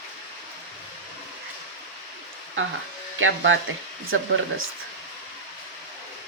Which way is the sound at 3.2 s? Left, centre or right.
Right.